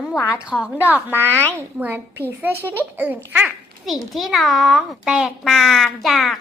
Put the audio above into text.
หวานของดอกไม้ เหมือนผีเสื้อชนิดอื่นค่ะ สิ่งที่น้องแตกต่างจาก